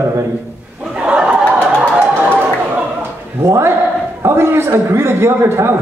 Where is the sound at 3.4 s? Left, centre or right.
Right.